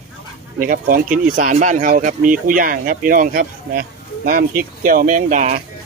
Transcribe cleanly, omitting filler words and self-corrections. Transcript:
นี่ครับของกินอีสานบ้านเฮาครับมีคู่ย่างครับพี่น้องครับนะน้ำพริกแจ่วแมงดา